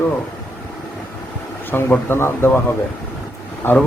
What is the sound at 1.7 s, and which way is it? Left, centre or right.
Speech, left.